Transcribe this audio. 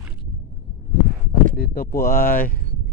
At dito po ay